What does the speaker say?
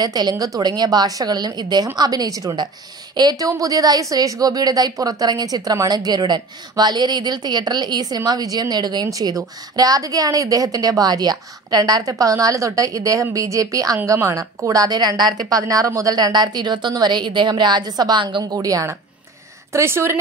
തെലുങ്ക് തുടങ്ങിയ ഭാഷകളിലും ഇദ്ദേഹം അഭിനയിച്ചിട്ടുണ്ട്. ഏറ്റവും പുതിയതായി സുരേഷ് ഗോപിയുടേതായി പുറത്തിറങ്ങിയ ചിത്രമാണ് ഗരുഡൻ. വലിയ രീതിയിൽ തിയേറ്ററിൽ ഈ സിനിമ വിജയം നേടുകയും ചെയ്തു. രാധികയാണ് ഇദ്ദേഹത്തിന്റെ ഭാര്യ. 2014 തൊട്ട് ഇദ്ദേഹം BJP അംഗമാണ്. കൂടാതെ 2016 മുതൽ 2021 വരെ ഇദ്ദേഹം രാജ്യസഭാ അംഗം കൂടിയാണ്. തൃശൂരിനെ